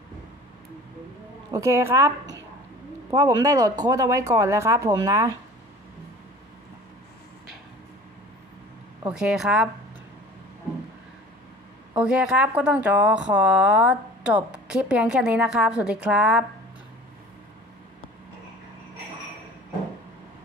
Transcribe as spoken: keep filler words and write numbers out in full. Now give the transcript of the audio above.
โอเคครับ เพราะผมได้โหลดโค้ดเอาไว้ก่อนแล้วครับผมนะ โอเคครับ โอเคครับ ก็ต้องจอขอจบคลิปเพียงแค่นี้นะครับ สวัสดีครับ